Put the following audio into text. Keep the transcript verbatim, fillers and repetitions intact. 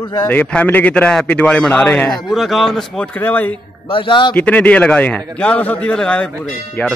देखिए, फैमिली की तरह हैप्पी दिवाली मना रहे हैं। पूरा गांव ने सपोर्ट करे भाई। भाई साहब, कितने दिए लगाए हैं? ग्यारह सौ दिए लगाए पूरे। ग्यारह।